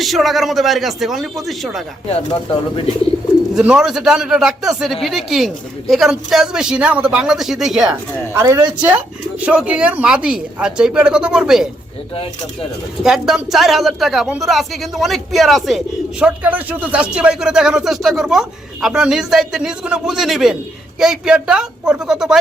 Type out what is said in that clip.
2500 টাকার মধ্যে বাইরের কাছ থেকে অনলি 2500 টাকা। আর নটটা হলো বিডি। যে নর হচ্ছে ডান, এটা ডাকতে আছে, এটা বিডি কিং, এই কারণে তেজ বেশি না আমাদের বাংলাদেশি দেখিয়া। আর এটা হচ্ছে শৌকিং এর মাদি। আচ্ছা, এই পেয়ারটা কত পড়বে? এটা একদম 4000। একদম 4000 টাকা। বন্ধুরা, আজকে কিন্তু অনেক পেয়ার আছে, শর্টকাটের শুধু জাস্টিফাই করে দেখানোর চেষ্টা করব, আপনার নিজ দায়িত্বে নিজ গুণে বুঝে নেবেন। এই পেয়ারটা পড়বে কত ভাই?